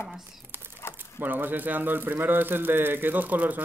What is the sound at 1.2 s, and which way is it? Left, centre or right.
A man's voice, right.